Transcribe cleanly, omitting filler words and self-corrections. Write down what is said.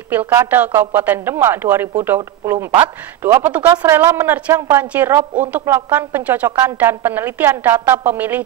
Pilkada Kabupaten Demak 2024, dua petugas rela menerjang banjir rob untuk melakukan pencocokan dan penelitian data pemilih.